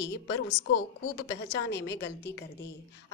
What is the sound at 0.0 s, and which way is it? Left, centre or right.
Speech, left.